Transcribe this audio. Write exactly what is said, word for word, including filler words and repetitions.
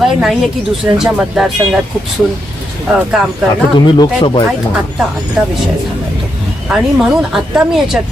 नाहीये की दुसऱ्यांच्या मतदारसंघात खुपसून अ, काम करणं. आता तुम्ही लोकसभा आहेत ना. ऐक, आत्ता आत्ता विषय झाला तो आणि म्हणून आत्ता मी याच्यात.